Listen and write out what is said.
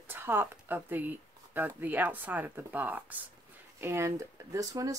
Top of the outside of the box. And this one is